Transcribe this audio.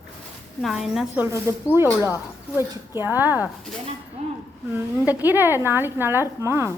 நான் என்ன சொல்கிறது, பூ எவ்வளோ பூ வச்சிருக்கியா? இந்த கீரை நாளைக்கு நல்லா இருக்குமா?